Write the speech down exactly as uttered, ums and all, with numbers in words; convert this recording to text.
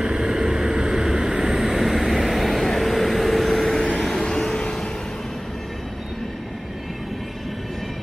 (no speech)